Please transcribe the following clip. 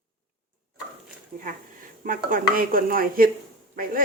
นี่ค่ะ มักก้อนใหญ่ก้อนน้อยเฮ็ดไปเลย